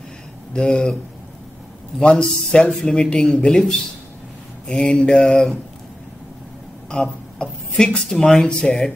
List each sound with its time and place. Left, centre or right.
0.5 s speech: centre
2.0 s a man's voice: centre
7.0 s speech: centre